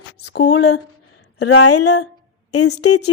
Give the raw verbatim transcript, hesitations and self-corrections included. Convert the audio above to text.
School, Royal Institute.